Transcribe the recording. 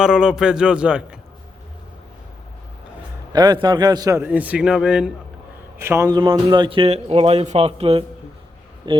Lopez olacak. Evet arkadaşlar, Insignia Bey'in şanzımanındaki olayı farklı.